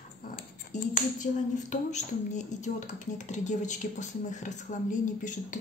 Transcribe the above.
И тут дело не в том, что мне идет, как некоторые девочки после моих расхламлений пишут, ты